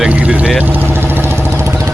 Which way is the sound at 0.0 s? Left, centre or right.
Right.